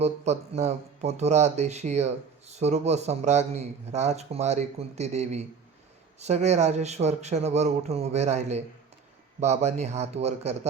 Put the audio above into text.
कुलोत्पन्न मथुरादेशीय स्वरूपसम्राज्ञी राजकुमारी कुंतीदेवी. सगळे राजेश्वर क्षणभर उठून उभे राहिले. बाबांनी हात वर करता.